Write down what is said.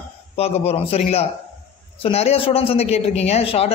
பார்க்க போகிறோம், சரிங்களா? ஸோ நிறைய ஸ்டூடெண்ட்ஸ் வந்து கேட்டிருக்கீங்க ஷார்ட்.